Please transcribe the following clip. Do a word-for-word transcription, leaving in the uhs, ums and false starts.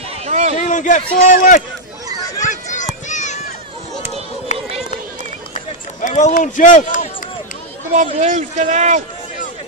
Keelan, get forward! Hey, well done, Joe. Come on, Blues, get out!